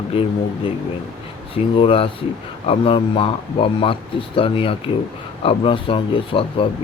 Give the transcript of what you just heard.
ভাগ্যের মুখ দেখবেন। সিংহ রাশি, আপনার মা বা মাতৃস্থানীয় কেউ আপনার সঙ্গে সদ্ভাব।